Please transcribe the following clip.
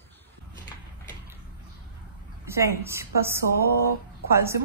Gente, passou quase